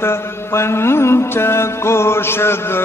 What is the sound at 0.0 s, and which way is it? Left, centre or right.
Mantra, left.